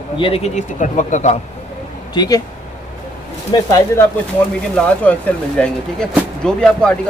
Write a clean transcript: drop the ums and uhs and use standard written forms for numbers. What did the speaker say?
ये देखिए जी इसके कटवर्क का काम, ठीक है। इसमें साइजेस आपको small, medium, large और एक्सेल मिल जाएंगे, ठीक है। जो भी आपको आर्टिकल।